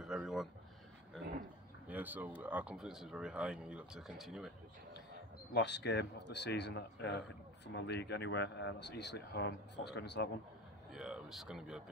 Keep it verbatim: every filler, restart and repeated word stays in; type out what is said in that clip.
Everyone, and yeah, so our confidence is very high and we look to continue it. Last game of the season uh, from a league anywhere, uh, that's Eastleigh at home. Thoughts going into that one? Yeah, it's going to be a big.